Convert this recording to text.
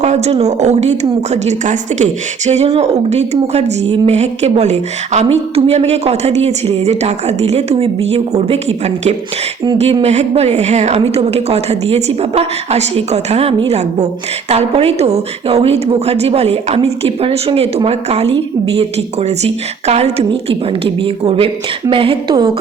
করার জন্য অগ্নিত মুখার্জির কাছ থেকে। সেই জন্য অগ্নিত মুখার্জি মেহেককে বলে, তুমি আমাকে কথা দিয়েছিলে যে টাকা দিলে তুমি বিয়ে করবে কৃপানকে। মেহেক বলে, হ্যাঁ আমি তোমাকে কথা দিয়েছি পাপা, আর সেই কথা আমি রাখবো। তারপরেই তো অগ্নিত মুখার্জি বলে, আমি কৃপানের সঙ্গে তোমার কালই বিয়ে ঠিক করেছি, কাল তুমি কৃপানকে বিয়ে করবে। মেহেক তো।